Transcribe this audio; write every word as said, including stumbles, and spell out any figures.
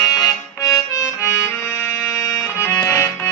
(no speech)